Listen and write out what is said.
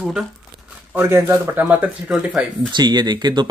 Suit और गेंजा दुपट्टा मात्र 325। जी ये देखिए।